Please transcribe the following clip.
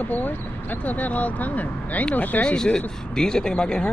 Boy, I tell that all the time. I ain't no shade. I think she should. DJ think about getting her.